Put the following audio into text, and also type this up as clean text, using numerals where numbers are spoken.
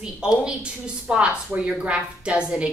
The only two spots where your graph doesn't